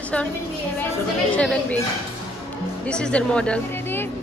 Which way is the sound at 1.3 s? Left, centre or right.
Centre.